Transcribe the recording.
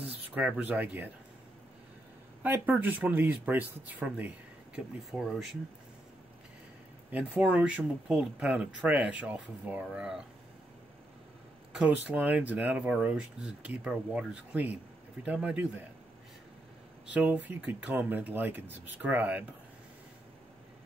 Subscribers I get. I purchased one of these bracelets from the company 4ocean, and 4ocean will pull a pound of trash off of our coastlines and out of our oceans and keep our waters clean every time I do that. So if you could comment, like, and subscribe.